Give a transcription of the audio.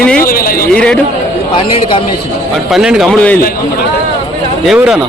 ఈ రేటు? 12 కమ్మేసి. 12 అమ్ముడు పోయింది. ఏ ఊరన్నా?